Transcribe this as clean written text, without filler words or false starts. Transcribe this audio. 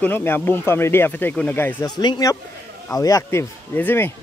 Me and Boom family there for take you guys. Just link me up and we active. You see me?